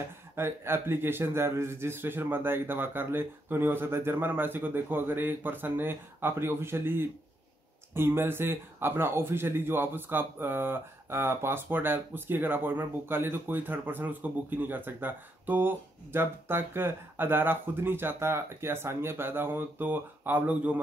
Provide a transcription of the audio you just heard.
Application है, registration बंदा एक दफ़ा कर ले तो नहीं हो सकता। जर्मन एम्बेसी को देखो, अगर एक पर्सन ने अपनी ऑफिशियली ईमेल से अपना ऑफिशियली जो आप उसका पासपोर्ट है उसकी अगर अपॉइंटमेंट बुक कर ली तो कोई थर्ड पर्सन उसको बुक ही नहीं कर सकता। तो जब तक अदारा खुद नहीं चाहता कि आसानियाँ पैदा हों तो आप लोग जो।